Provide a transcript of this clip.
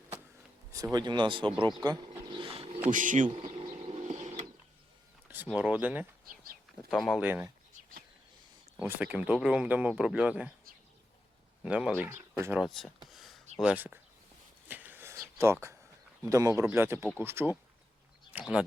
Сьогодні в нас обробка кущів смородини та малини. Ось таким добривом будемо обробляти. Де малий? Хоч гратися. Лесик. Так, будемо обробляти по кущу. На